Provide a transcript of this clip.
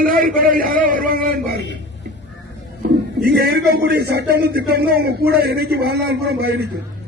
நாள் பிறகு யாரோ வருவாங்களான்னு பாருங்க. இங்க இருக்கக்கூடிய சட்டமும் திட்டமும் உங்க கூட என்னைக்கு வாழ்நாள் பூரா பயணிக்கும்.